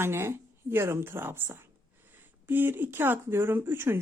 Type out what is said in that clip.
Tane yarım trabzan. 1 2 atlıyorum. 3.